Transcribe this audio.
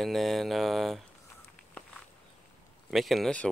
And then making this a